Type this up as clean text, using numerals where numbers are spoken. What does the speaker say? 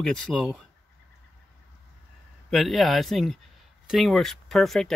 Get slow. But yeah, I think thing works perfect.